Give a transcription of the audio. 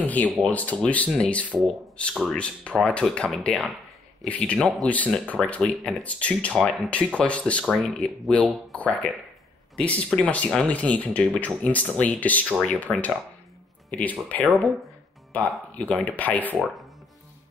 Here was to loosen these four screws prior to it coming down. If you do not loosen it correctly and it's too tight and too close to the screen, it will crack it. This is pretty much the only thing you can do which will instantly destroy your printer. It is repairable, but you're going to pay for it.